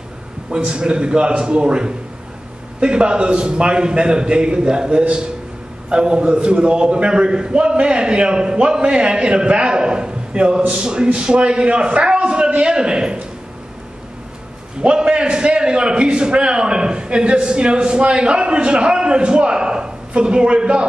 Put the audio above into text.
When submitted to God's glory. Think about those mighty men of David, that list. I won't go through it all, but remember, one man in a battle, slaying, 1,000 of the enemy. One man standing on a piece of ground and just, slaying hundreds and hundreds, what? For the glory of God.